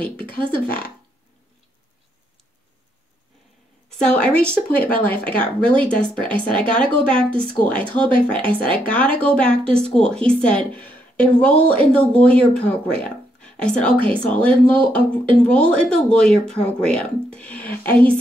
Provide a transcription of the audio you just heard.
Because of that. So I reached a point in my life, I got really desperate. I said, I gotta go back to school. I told my friend, I said, I gotta go back to school. He said, enroll in the lawyer program. I said, okay, so I'll enroll in the lawyer program. And he